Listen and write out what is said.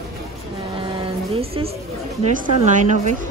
And there's a line over